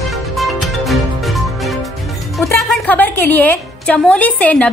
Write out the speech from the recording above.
उत्तराखंड खबर के लिए चमोली से।